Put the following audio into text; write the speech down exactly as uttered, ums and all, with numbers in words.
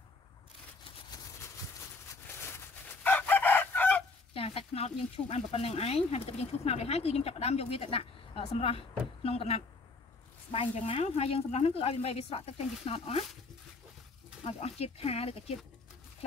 ចាសាច់ខ្នោតយើងឈូសបានប៉ុណ្្នឹងឯងហើយបន្ទាប់យើងឈូសខ្នោតរួចហើយគឺខ្ញុំចាប់ផ្ដើមយកវាទៅដាក់សម្រស់ក្នុងកណាត់ស្បែងអញ្ចឹងមកហើយយើងសម្រស់ហ្នឹងគឺឲ្យវាវាស្រក់ទឹកចេញពីខ្នោតអស់ឲ្យវាអស់ជាតិខាឬក៏ជាតិ